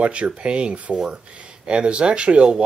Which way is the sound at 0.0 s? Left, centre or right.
Right.